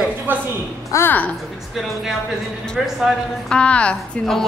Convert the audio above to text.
Tipo assim, eu fico esperando ganhar presente de aniversário, né? Ah, se não...